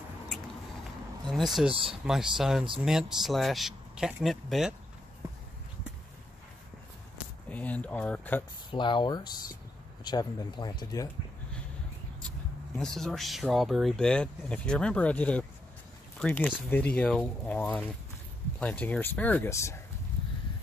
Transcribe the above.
And this is my son's mint slash catnip bed. And our cut flowers, which haven't been planted yet. And this is our strawberry bed. And if you remember, I did a previous video on planting your asparagus.